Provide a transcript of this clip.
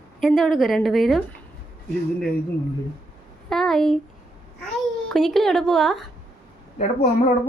എന്താ കൊടുക്കുക രണ്ടുപേരും? ഇതിന്റെ ഇത് ഹായ് കുഞ്ഞിക്കിളി, എവിടെ പോവാ? എവിടെ പോവാ? നമ്മളെവിടെ?